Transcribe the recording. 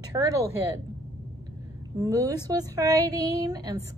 Turtle hid. Moose was hiding and